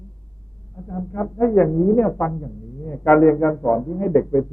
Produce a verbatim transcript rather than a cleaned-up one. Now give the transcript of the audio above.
อาจารย์ครับถ้าอย่างนี้เนี่ยฟังอย่างนี้เนี่ยการเรียนการสอนที่ให้เด็กไป